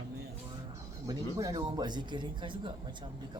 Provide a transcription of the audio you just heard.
Benda ni pun ada orang buat zikir ringkas juga, macam dekat.